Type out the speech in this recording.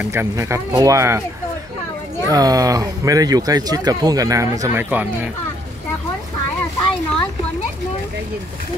กันนะครับ เพราะว่า ไม่ได้อยู่ใกล้ชิดกับทุ่งกับนามันสมัยก่อนนะฮะ แต่คนขายอะไส้น้อยกว่านิดนึง